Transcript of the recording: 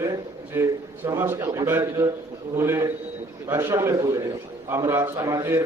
যে সমস্ত বিভেদ ভুলে, বৈষম্য ভুলে আমরা সমাজের।